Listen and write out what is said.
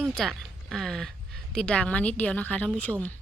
จะ ติดด่างมานิดเดียวนะคะท่านผู้ชม